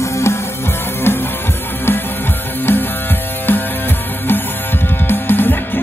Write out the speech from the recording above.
And I